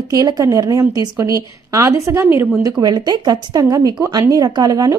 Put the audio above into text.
కీలక నిర్ణయం తీసుకుని ఆ దిశగా మీరు ముందుకు వెళితే ఖచ్చితంగా మీకు అన్ని రకాలుగాను.